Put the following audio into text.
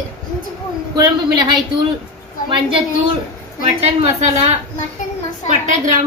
குழம்பு மிளகாய் தூள், மஞ்சத்தூள், மட்டன் மசாலா, பட்டை கிராம்பு.